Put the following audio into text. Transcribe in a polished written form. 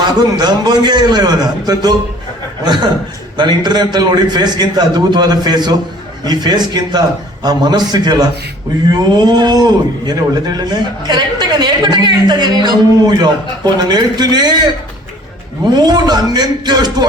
ಮಗನ್ ನಂಬಂಗೆ ಇಲ್ಲ ಇವಾಗ ಅಂಥದ್ದು. ನಾನು ಇಂಟರ್ನೆಟ್ ಅಲ್ಲಿ ನೋಡಿ ಫೇಸ್ಗಿಂತ ಅದ್ಭುತವಾದ ಫೇಸು, ಈ ಫೇಸ್ಗಿಂತ ಆ ಮನಸ್ಸಿದೆಯಲ್ಲ, ಅಯ್ಯೋ, ಏನೇ ಒಳ್ಳೇದು ಹೇಳೇನೆ. ಕರೆಕ್ಟ್, ನಾನು ಹೇಳ್ಕೊಟ್ಟಂಗೆ ಹೇಳ್ತಾ ಇದೀಯ ನೀನು. ಯಪ್ಪ, ನಾನು ಹೇಳ್ತೀನಿ, ಅಯ್ಯೋ, ನನ್ನೆಂತ ಅಷ್ಟು.